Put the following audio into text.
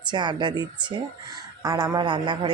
আড্ডা দিচ্ছে। আর আমার রান্নাঘরে।